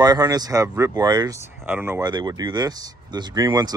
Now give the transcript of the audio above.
Wire harness have rip wires. I don't know why they would do this. This green one's